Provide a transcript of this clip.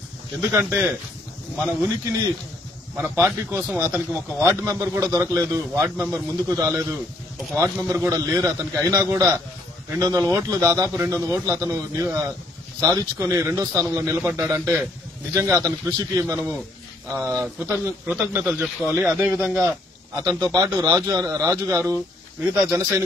ఎందుకంటే మన ఉనికిని మన పార్టీ కోసం అతనికి ఒక వార్డు మెంబర్ కూడా దొరకలేదు, వార్డు మెంబర్ ముందుకు రాలేదు, ఒక వార్డు మెంబర్ కూడా లేరు అతనికి. అయినా కూడా 200 ఓట్లు, దాదాపు 200 ఓట్లు అతను సాధించుకొని రెండో స్థానంలో నిలబడ్డాడంటే నిజంగా అతని కృషికి మనము కృతజ్ఞతలు చెప్పుకోవాలి. అదేవిధంగా అతనితో పాటు రాజు గారు, మిగతా జనసైనికులు.